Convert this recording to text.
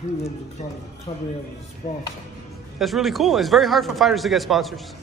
He was the company as a sponsor. That's really cool. It's very hard for fighters to get sponsors.